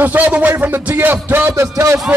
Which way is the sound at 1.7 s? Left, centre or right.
Right.